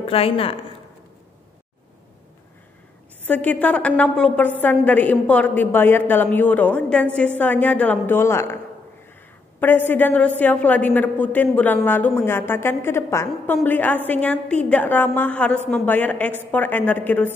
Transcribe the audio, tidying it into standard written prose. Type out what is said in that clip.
Ukraina. Sekitar 60% dari impor dibayar dalam euro dan sisanya dalam dolar. Presiden Rusia Vladimir Putin bulan lalu mengatakan ke depan pembeli asing yang tidak ramah harus membayar ekspor energi Rusia.